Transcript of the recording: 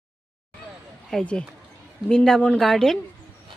এই যে বৃন্দাবন গার্ডেন।